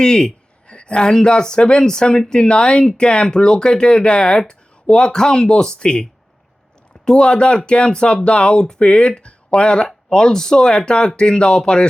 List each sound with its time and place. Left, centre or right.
0.0 s speech: centre